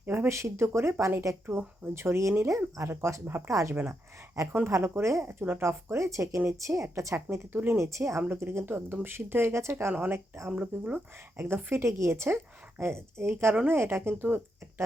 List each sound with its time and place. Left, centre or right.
0.0 s a sound: right
0.3 s a woman's voice: right
3.5 s speech: right
4.7 s a woman's voice: right
7.8 s a woman's voice: right
9.9 s speech: right
11.3 s a woman's voice: right